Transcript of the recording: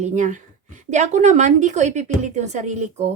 Niya. Di ako naman, hindi ko ipipilit yung sarili ko.